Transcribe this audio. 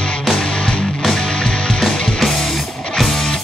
(no speech)